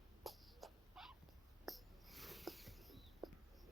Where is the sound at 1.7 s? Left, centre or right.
Centre.